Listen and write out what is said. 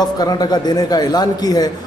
Of Karnataka देने का ऐलान की है।